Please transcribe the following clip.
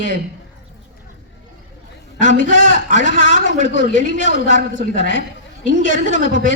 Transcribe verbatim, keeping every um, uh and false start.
நான் மிக அழகாக உங்களுக்கு ஒரு எளிமையா ஒரு உதாரணத்தை சொல்லி தரேன். இங்க இருந்து நம்ம இப்ப.